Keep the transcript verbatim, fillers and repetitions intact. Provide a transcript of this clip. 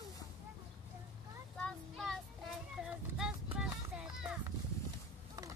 Bas bas bas bas bas.